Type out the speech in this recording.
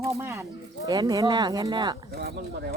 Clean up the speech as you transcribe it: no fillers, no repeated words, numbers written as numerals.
เฮามา เห็นแล้วเห็นแล้ว แต่ว่ามันบ่ได้